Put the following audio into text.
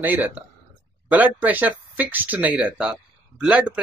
नहीं रहता, blood pressure fixed नहीं रहता, ब्लड।